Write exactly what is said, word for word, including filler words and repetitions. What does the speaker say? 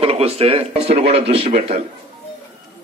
వస్తే సంస్థను కూడా దృష్టి పెట్టాలి.